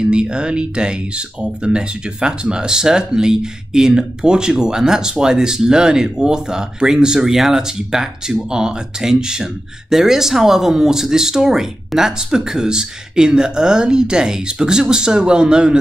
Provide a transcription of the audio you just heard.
In the early days of the Message of Fatima, certainly in Portugal, and that's why this learned author brings the reality back to our attention. There is, however, more to this story. And that's because in the early days, because it was so well known that